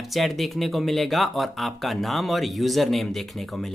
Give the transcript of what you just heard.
Chat देखने को मिलेगा और आपका नाम और यूजर नेम देखने को मिलेगा।